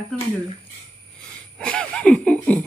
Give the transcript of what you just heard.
ആക്കുന്നുള്ളൂ.